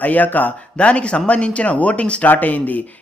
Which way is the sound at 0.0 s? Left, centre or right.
Left.